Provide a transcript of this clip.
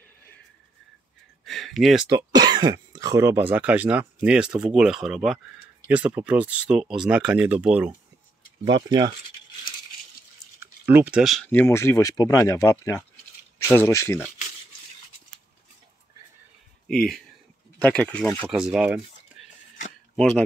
Nie jest to choroba zakaźna, nie jest to w ogóle choroba. Jest to po prostu oznaka niedoboru wapnia lub też niemożliwość pobrania wapnia przez roślinę. I tak jak już Wam pokazywałem, można